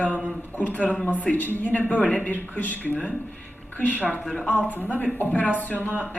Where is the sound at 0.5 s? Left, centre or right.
Left.